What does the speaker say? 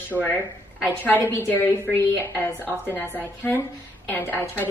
Sure. I try to be dairy-free as often as I can, and I try to